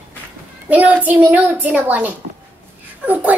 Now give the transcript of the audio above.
Me ne wo ti ne bɔne. Nkɔ.